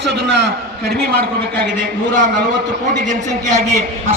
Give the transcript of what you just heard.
ಅದನ್ನ ಕಡಿಮೆ ಮಾಡ್ಕೋಬೇಕಾಗಿದೆ. 140 ಕೋಟಿ ಜನಸಂಖ್ಯೆಯಾಗಿ.